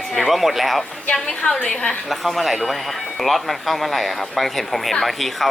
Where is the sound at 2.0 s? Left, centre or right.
Centre.